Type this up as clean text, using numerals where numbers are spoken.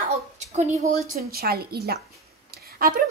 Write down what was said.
Kuni hol chun chal ila. Aprom.